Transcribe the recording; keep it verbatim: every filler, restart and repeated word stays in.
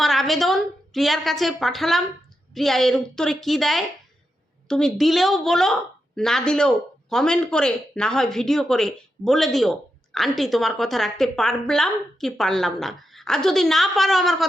আবেদন প্রিয়ার কাছে পাঠালাম, প্রিয়া এর উত্তরে কি দেয় তুমি দিলেও বলো, না দিলেও কমেন্ট করে, না হয় ভিডিও করে বলে দিও, আন্টি তোমার কথা রাখতে পারলাম কি পারলাম না। আর যদি না পারো আমার কথা।